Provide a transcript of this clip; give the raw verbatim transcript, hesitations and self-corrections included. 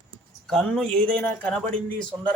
కన్ను ఏదైనా కనబడింది సుందర.